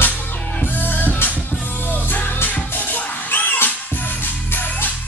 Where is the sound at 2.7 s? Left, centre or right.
Left.